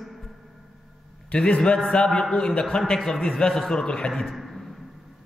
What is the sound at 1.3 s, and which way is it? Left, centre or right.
A man's voice, left.